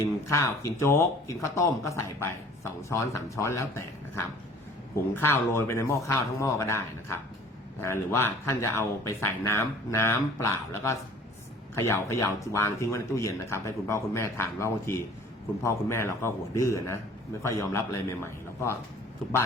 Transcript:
นข้าวกินโจ๊ก กินข้าวต้มก็ใส่ไป2ช้อน3ช้อนแล้วแต่นะครับ หุงข้าวโรยไปในหม้อข้าวทั้งหม้อก็ได้นะครับนะหรือว่าท่านจะเอาไปใส่น้ำเปล่า แล้วก็ เขย่าเขย่าวางทิ้งไว้ในตู้เย็นนะครับ ให้คุณพ่อคุณแม่ทานว่าบางทีคุณพ่อคุณแม่เราก็หัวดื้อนะไม่ค่อยยอมรับอะไรใหม่ๆ แล้วก็ทุกบ้าน